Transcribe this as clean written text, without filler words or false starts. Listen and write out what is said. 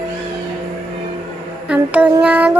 Hantunya.